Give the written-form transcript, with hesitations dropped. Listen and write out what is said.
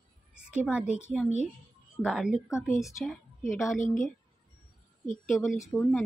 इसके बाद देखिए हम ये गार्लिक का पेस्ट है ये डालेंगे 1 टेबल स्पून। मैंने।